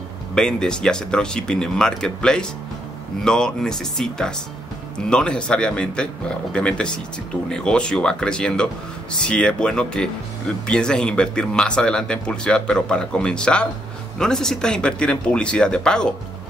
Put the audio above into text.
Vendes y haces dropshipping en Marketplace, no necesitas, no necesariamente, obviamente si tu negocio va creciendo, sí es bueno que pienses en invertir más adelante en publicidad, pero para comenzar no necesitas invertir en publicidad de pago.